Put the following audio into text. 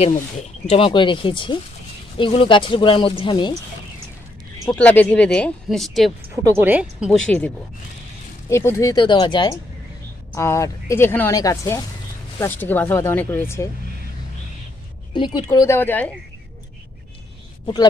এর মধ্যে জমা করে রেখেছি। এগুলো গাছের গোড়ার মধ্যে আমি পোটলা বেঁধে বেঁধে নিচে ফুটো করে বসিয়ে দেব। এই পদ্ধতিতেও দেওয়া যায়। আর এই যে এখানে অনেক আছে, প্লাস্টিকে বাঁধা বাঁধা অনেক রয়েছে, লিকুইড করেও দেওয়া যায়, পোটলা।